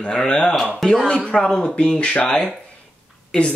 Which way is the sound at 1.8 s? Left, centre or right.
Left.